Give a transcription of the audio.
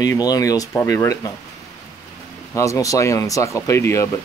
You millennials probably read it now. I was going to say in an encyclopedia, but